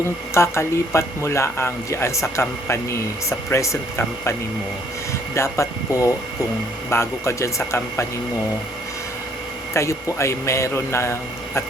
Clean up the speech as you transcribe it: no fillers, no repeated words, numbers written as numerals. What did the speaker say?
Kung kakalipat mo laang diyan sa company, sa present company mo, dapat po kung bago ka dyan sa company mo, kayo po ay meron ng at